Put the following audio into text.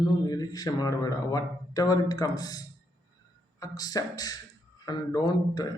ನಿರೀಕ್ಷೆ ಮಾಡಬೇಡ. Whatever it comes, accept and don't.